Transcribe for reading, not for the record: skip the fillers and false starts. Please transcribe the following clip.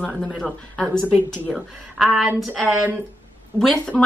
In the middle, and it was a big deal. And with